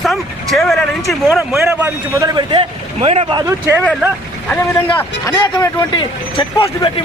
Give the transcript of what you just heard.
చేవెళ్ల నుంచి మొయినాబాద్ నుంచి మొదలు పెడితే మొయినాబాదు, చేవెళ్ల, అదేవిధంగా అనేకమైనటువంటి చెక్ పోస్టులు పెట్టి.